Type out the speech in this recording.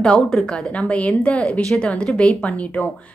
Doubt இருக்காது. நம்ம எந்த விஷயத்தை வந்துட்டு வெயிட் பண்ணிட்டோம்.